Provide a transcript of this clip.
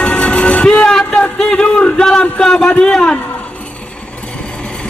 Dia tertidur dalam keabadian.